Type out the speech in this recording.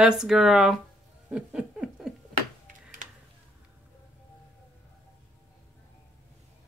Yes, girl.